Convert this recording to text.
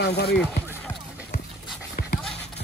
Faris.